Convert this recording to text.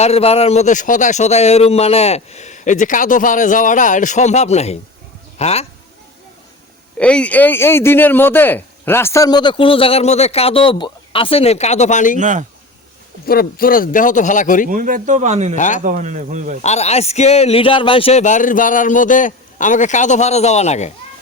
বাড়ির বাড়ার মধ্যে সদায় সদায় এরম মানে এই যে কাদো পারে যাওয়াটা এটা সম্ভব নাই। হ্যাঁ, এই এই এই দিনের মধ্যে রাস্তার মধ্যে কোনো জায়গার মধ্যে কাদো আছে নেই? কাদো পানি না। তোরা তোরা দেহ তো ভালা করি। ভূমি তো পানি নেই। হ্যাঁ? কাদা পানি নেই ভূমি। আর আজকে লিডার মানুষের বাড়ির বাড়ার মধ্যে আমাকে কাদো পারে যাওয়া লাগে।